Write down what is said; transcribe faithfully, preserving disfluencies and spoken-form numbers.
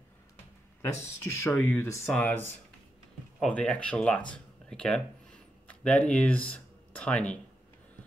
That's to show you the size of the actual light, okay? That is tiny.